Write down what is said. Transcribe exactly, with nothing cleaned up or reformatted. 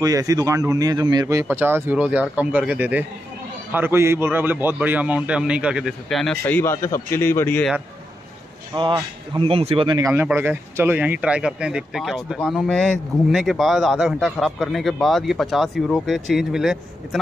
कोई ऐसी दुकान ढूंढनी है जो मेरे को ये पचास यूरोज़ यार कम करके दे दे। हर कोई यही बोल रहा है, बोले बहुत बड़ी अमाउंट है, हम नहीं करके दे सकते। यानी सही बात है, सबके लिए ही बड़ी है यार। आ, हमको मुसीबत में निकालने पड़ गए। चलो यहीं ट्राई करते हैं, देखते हैं क्या होता है। दुकानों में घूमने के बाद, आधा घंटा ख़राब करने के बाद ये पचास यूरो के चेंज मिले। इतना।